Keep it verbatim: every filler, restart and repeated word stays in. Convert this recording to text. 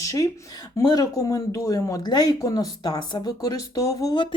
Ми рекомендуємо для іконостаса використовувати.